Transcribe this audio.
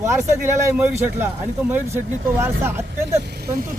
वारसा दिलेला आहे मयूर शेटला आणि तो मयूर शेटनी तो वारसा अत्यंत तंतु.